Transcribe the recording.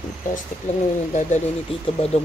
Plastic lang naman yung dadali ni Tito Badong.